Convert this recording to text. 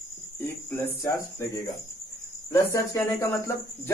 एक plus charge लगेगा। Plus charge कहने का मतलब।